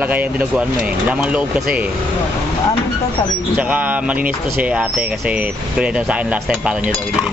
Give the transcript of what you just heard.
Talaga yung dinuguan mo eh. Lamang loob kasi eh. Oo, amin to sarili. Tsaka malinis to si ate kasi tulad sa akin last time parang niya daw.